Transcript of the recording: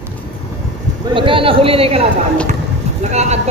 Pagka nahuli na yung kalaban, naka-advance.